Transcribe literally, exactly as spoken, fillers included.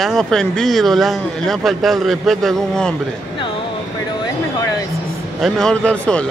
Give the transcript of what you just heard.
¿Le han ofendido, le han, le han faltado el respeto a algún hombre? No, pero es mejor a veces. Es mejor estar sola.